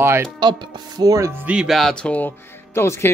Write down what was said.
Up for the battle. Those came.